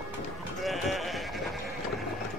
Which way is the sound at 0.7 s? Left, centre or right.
Centre.